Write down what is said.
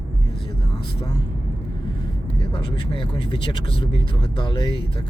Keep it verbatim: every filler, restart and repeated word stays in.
Jest jedenasta. Chyba żebyśmy jakąś wycieczkę zrobili trochę dalej i tak.